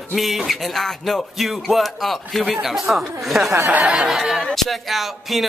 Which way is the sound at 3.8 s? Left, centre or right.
Right.